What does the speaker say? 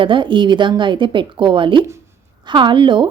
కదా, ఈ విధంగా అయితే పెట్టుకోవాలి. హాల్లో.